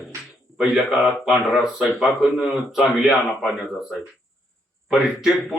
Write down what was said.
पहिल्या काळात पांढरा स्वयंपाक अन चांगल्या अन्नापाण्याचा असायचा. प्रत्येक.